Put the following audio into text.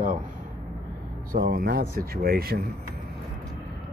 Go. So in that situation,